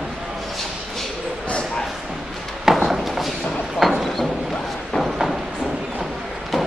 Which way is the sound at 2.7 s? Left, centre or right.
Centre.